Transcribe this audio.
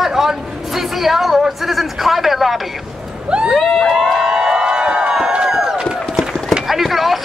On CCL or Citizens Climate Lobby. And you can also